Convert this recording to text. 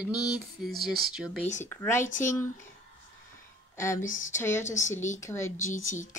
Underneath is just your basic writing. It's Toyota Celica GT.